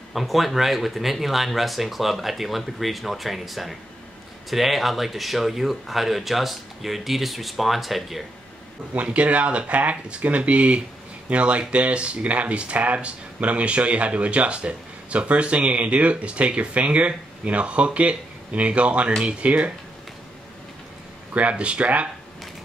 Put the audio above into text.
I'm Quentin Wright with the Nittany Lion Wrestling Club at the Olympic Regional Training Center. Today I'd like to show you how to adjust your Adidas Response headgear. When you get it out of the pack, it's going to be, like this. You're going to have these tabs, but I'm going to show you how to adjust it. So first thing you're going to do is take your finger, you're going to hook it, you're going to go underneath here, grab the strap.